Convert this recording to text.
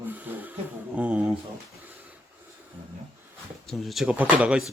또 해보고. 어. 그래서 잠깐만요. 잠시만, 제가 밖에 나가 있을.